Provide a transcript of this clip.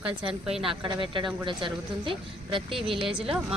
చనిపోయిన అక్కడ పెట్టడం కూడా జరుగుతుంది. ప్రతి విలేజ్లో.